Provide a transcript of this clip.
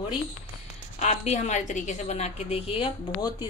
आप भी हमारे तरीके से बना के देखिएगा, बहुत ही।